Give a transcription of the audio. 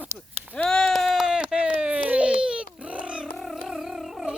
Hey!